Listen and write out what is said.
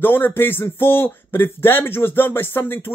The owner pays in full, but if damage was done by something to